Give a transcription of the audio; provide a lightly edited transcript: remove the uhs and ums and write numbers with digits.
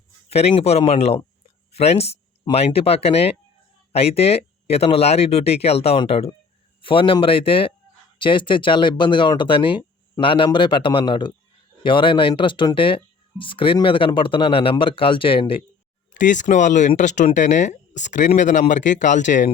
ఫిరంగిపురం మండలం. ఫ్రెండ్స్, మా ఇంటి పక్కనే. అయితే ఇతను లారీ డ్యూటీకి వెళ్తూ ఉంటాడు. ఫోన్ నెంబర్ అయితే చేస్తే చాలా ఇబ్బందిగా ఉంటుందని నా నెంబరే పెట్టమన్నాడు. ఎవరైనా ఇంట్రెస్ట్ ఉంటే స్క్రీన్ మీద కనపడుతున్న నా నెంబర్కి కాల్ చేయండి. తీసుకునే వాళ్ళు ఇంట్రెస్ట్ ఉంటేనే స్క్రీన్ మీద నెంబర్కి కాల్ చేయండి.